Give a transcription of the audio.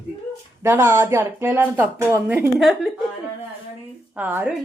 ഇതാണ് ആദ്യം അടുക്കളയിലാണ് തപ്പ് വന്നു കഴിഞ്ഞാൽ. ആരും.